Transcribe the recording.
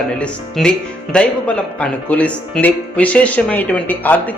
నిలుస్తుంది. దైవబలం అనుకూలిస్తుంది. విశేషమైనటువంటి ఆర్థిక